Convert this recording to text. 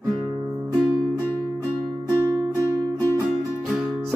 (no speech)